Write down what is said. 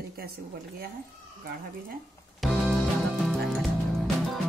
तरीके से उबल गया है, गाढ़ा भी है, ज़्यादा पतला है।